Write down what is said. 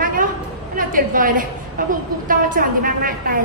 Bác nhá, rất là tuyệt vời này. Có bụng cụ to tròn thì mang lại tài.